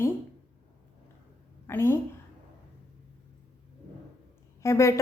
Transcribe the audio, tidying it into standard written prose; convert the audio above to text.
आणि हे बॅटर.